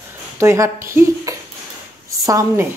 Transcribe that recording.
तो यहाँ ठीक सामने।